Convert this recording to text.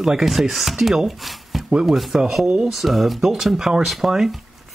Like I say, steel with holes, built-in power supply.